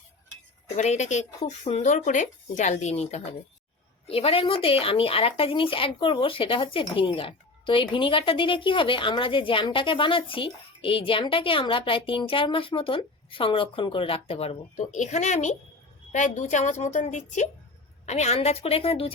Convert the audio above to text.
এবারে এটাকে খুব সুন্দর করে জাল দিয়ে নিতে হবে। এবারের মধ্যে আমি আর একটা জিনিস অ্যাড করব, সেটা হচ্ছে ভিনিগার। তো এই ভিনিগারটা দিলে কি হবে, আমরা যে জ্যামটাকে বানাচ্ছি এই জ্যামটাকে আমরা প্রায় 3-4 মাস মতন সংরক্ষণ করে রাখতে পারবো। তো এখানে আমি প্রায় 2 চামচ মতন দিচ্ছি। আমি আন্দাজ করে এখানে 2